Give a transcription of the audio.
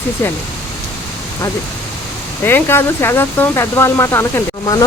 తీసేయాలి. అది ఏం కాదు, చేదేస్తాం, పెద్దవాళ్ళ మాట అనకండి. మన.